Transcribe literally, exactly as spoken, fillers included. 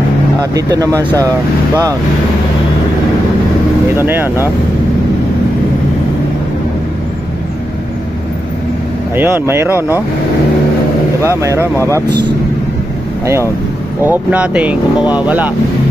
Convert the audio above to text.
At dito naman sa bound. Ito na yan, no? Ayun, mayroon, no? Diba? Mayroon mga paps. Ayun. O-off natin kung mawawala.